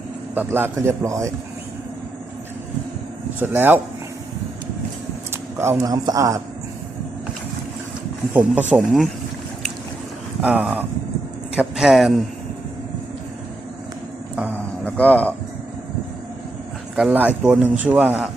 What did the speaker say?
ตัดรากให้เรียบร้อย เสร็จแล้ว ก็เอาน้ำสะอาด ผมผสม แคปแพน แล้วก็ กันลาอีกตัวหนึ่งชื่อว่า